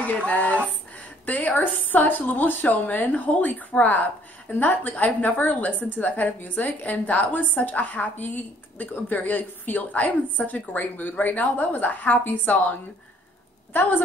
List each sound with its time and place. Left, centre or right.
0.0 s a woman's voice: left